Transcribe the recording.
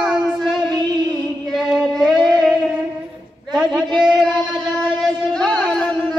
सभी कहते हैं, ब्रज के राजा यशोदानंदन।